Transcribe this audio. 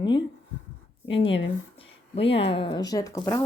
Ні? Ja nie wiem, bo ja rzadko brała.